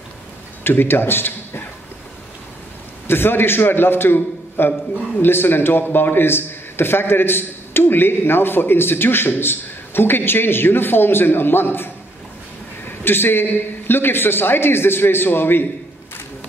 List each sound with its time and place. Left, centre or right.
0.7 s a man's voice: left
3.1 s a man's voice: left